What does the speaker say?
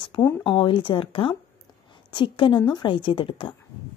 Spoon oil ചേർക്കാം. Chicken ഒന്ന് fry ചെയ്തെടുക്കാം.